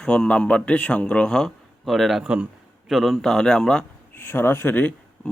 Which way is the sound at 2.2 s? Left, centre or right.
Centre.